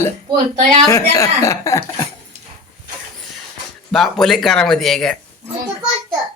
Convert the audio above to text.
बोलतोय आवड्या ना. बापोले करामध्ये आहे काय?